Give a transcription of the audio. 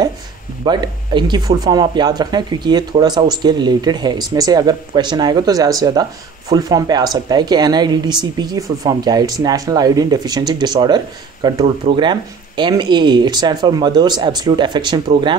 But इनकी full form आप याद रखना है क्योंकि ये थोड़ा सा उसके रिलेटेड है। इसमें से अगर क्वेश्चन आएगा तो ज़्यादा से ज़्यादा फुल फॉर्म पे आ सकता है कि NIDDCP की फुल फॉर्म क्या है। It's National Iodine Deficiency Disorder Control Programme. MAA, it stand for Mother's Absolute Affection Programme.